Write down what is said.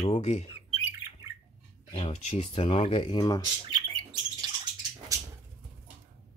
Drugi. Evo, čisto noge ima.